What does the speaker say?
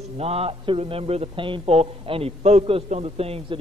Not to remember the painful, and he focused on the things that